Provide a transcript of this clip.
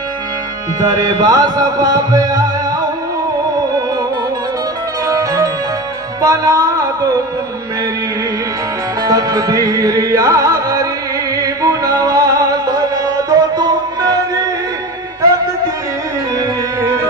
दरे बासफा पे आया हूँ, बना दो तुम मेरी तकदीर या गरीब नवाज। बना दो तुम मेरी तकदीर।